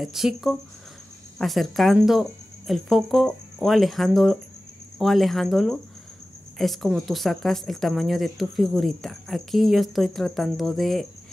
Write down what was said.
Chico, acercando el foco o alejándolo, es como tú sacas el tamaño de tu figurita. Aquí yo estoy tratando de